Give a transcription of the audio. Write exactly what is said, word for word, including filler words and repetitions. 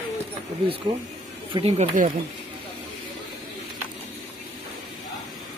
अभी इसको फिटिंग करते हैं अपन।